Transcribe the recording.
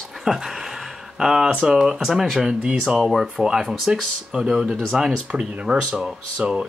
So as I mentioned, these all work for iPhone 6, although the design is pretty universal. So